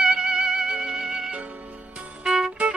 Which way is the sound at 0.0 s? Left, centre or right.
Right.